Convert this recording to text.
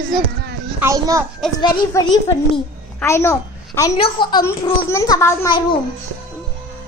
I know, it's very, very funny. I know. And look improvements about my room.